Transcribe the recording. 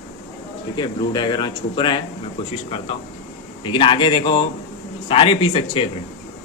ठीक है, blue dagger यहाँ छुप रहा है, मैं कोशिश करता हूँ, लेकिन आगे देखो सारे पीस अच्छे हैं फ्रेंड।